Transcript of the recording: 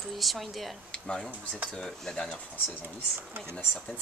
Position idéale. Marion, vous êtes la dernière Française en lice. Oui. Il y en a certaines.